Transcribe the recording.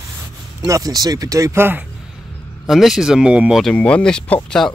Nothing super duper. And this is a more modern one. This popped out